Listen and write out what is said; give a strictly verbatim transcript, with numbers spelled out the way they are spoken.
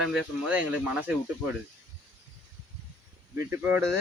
பேசும்போது எங்களுக்கு மனசே விட்டு போயிடுது, விட்டு போயிடுது.